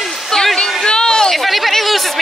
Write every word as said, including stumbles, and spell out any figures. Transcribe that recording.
Fucking go! If anybody loses me.